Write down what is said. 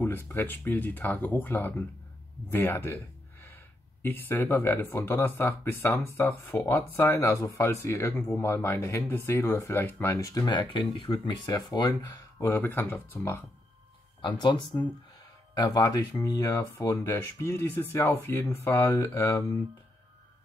Cooles Brettspiel die Tage hochladen werde. Ich selber werde von Donnerstag bis Samstag vor Ort sein, also falls ihr irgendwo mal meine Hände seht oder vielleicht meine Stimme erkennt, ich würde mich sehr freuen, eure Bekanntschaft zu machen. Ansonsten erwarte ich mir von der Spiel dieses Jahr auf jeden Fall